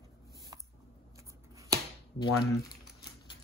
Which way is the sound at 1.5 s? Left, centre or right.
Centre.